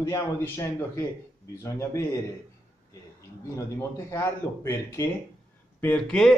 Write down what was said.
Concludiamo dicendo che bisogna bere il vino di Montecarlo perché? Perché?